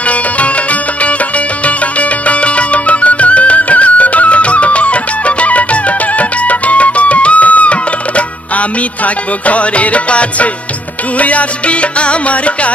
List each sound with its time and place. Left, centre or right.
2.0 s music: left
9.0 s music: left